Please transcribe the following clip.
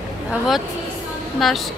А вот наш